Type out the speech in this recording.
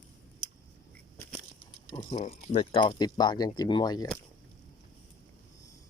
เบ็ดเก่าติดปากยังกินไม่อ่ะ